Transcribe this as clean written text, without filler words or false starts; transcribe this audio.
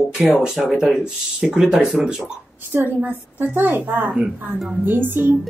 ケアをしてあげたりしてくれたりするんでしょうか？しております。例えば、妊娠。